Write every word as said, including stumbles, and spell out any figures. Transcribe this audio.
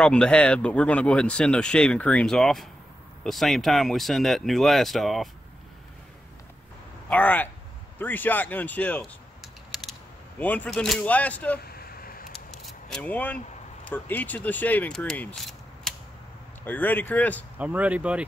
Problem to have, but we're gonna go ahead and send those shaving creams off the same time we send that Neulasta off. All right, three shotgun shells. One for the Neulasta and one for each of the shaving creams. Are you ready, Chris? I'm ready, buddy.